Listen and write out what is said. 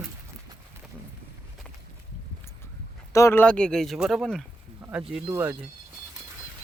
તડ લાગી ગઈ છે, બરાબર ને? આ જીડવા છે.